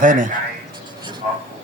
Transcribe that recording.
เทศนี่